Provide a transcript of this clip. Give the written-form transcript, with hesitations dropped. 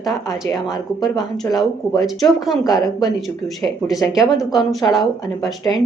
આજે આ માર્ગ ઉપર વાહન ચલાવવું ખૂબ જ જોખમકારક બની ચૂક્યું છે. મોટી સંખ્યામાં દુકાનો, શાળાઓ અને બસ સ્ટેન્ડ.